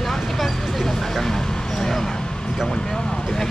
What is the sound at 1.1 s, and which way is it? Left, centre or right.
Vehicle, centre.